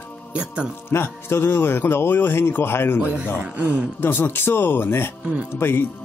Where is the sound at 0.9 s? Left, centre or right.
Left.